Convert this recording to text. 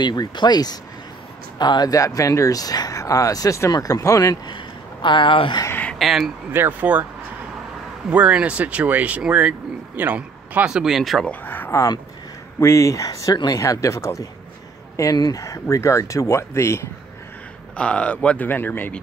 Replace that vendor's system or component, and therefore we're in a situation we're, possibly in trouble. We certainly have difficulty in regard to what the vendor may be.